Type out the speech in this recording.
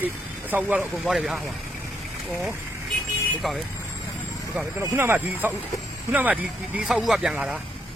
အဆောက်အဦကတော့အကုန်သွားတယ်ဗျာဟိုမှာ။ဩဒုက္ခပဲဒုက္ခပဲ။ကျွန်တော်ခုနမှဒီအဆောက်ခုနမှဒီအဆောက်အဦကပြန်လာတာ။